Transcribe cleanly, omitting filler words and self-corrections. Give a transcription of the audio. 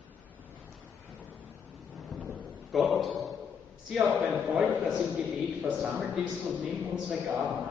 Gott, sieh auf dein Volk, das im Gebet versammelt ist, und nimm unsere Gaben.